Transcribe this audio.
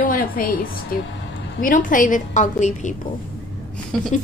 Don't want to play, you stupid. We don't play with ugly people.